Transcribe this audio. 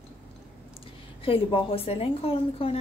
خیلی با حوصله این کارو می‌کنم.